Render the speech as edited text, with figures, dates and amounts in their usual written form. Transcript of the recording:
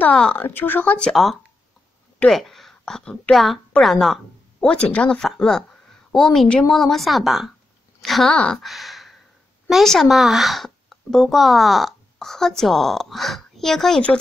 的就是喝酒。对，对啊，不然呢？我紧张的反问。吴敏君摸了摸下巴，哈，没什么，不过喝酒也可以做。